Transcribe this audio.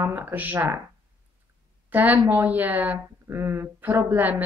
Że te moje problemy.